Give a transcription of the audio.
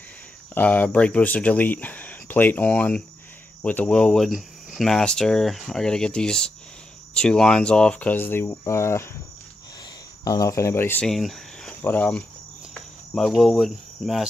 Brake booster delete plate on with the Wilwood Master. I gotta get these two lines off because the I don't know if anybody's seen, but my Wilwood Master.